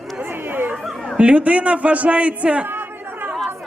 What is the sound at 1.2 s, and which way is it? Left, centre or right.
A man's voice, right.